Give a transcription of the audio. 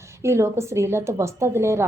ఈలోపు శ్రీలత వస్తుందిలే.